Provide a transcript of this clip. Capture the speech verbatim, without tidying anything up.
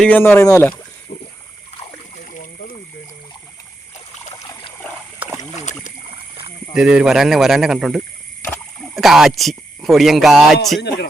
എന്ന് പറയുന്ന പോലെ. ഇത് ഒരു വരാലിനെ വരാലിനെ കണ്ടിട്ടുണ്ട്. കാച്ചി, പൊടിയൻ കാച്ചി.